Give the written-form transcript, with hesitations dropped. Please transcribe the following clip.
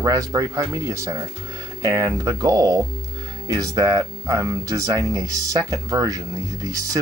Raspberry Pi Media Center. And the goal is that I'm designing a second version, the